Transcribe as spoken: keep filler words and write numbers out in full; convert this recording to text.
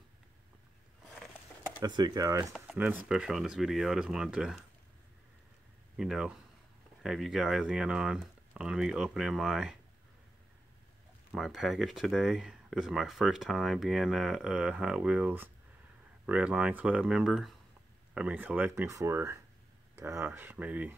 That's it, guys. Nothing special on this video. I just wanted to, you know, have you guys in on, on me opening my my package today. This is my first time being a, a Hot Wheels Redline Club member. I've been collecting for, gosh, maybe